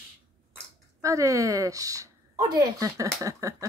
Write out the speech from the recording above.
Oddish. Oddish.